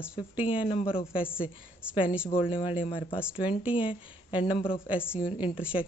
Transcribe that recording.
50 हैं, number of S Spanish बोलने वाले हमारे पास 20 हैं and number of S intersection।